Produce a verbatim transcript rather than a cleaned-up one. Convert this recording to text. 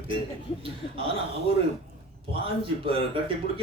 இருக்கு. ஆனால் அவர் பாஞ்சு இப்போ கட்டி பிடிக்க.